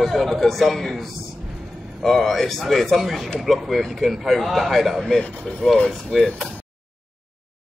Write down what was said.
As well, because some moves, it's weird. Some moves you can block with, you can parry with the high that are mid as well. It's weird.